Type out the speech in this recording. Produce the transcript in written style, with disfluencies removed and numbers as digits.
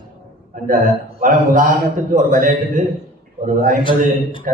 அந்த உதாரணத்துக்கு ஒரு வலயத்துக்கு ஒரு 50.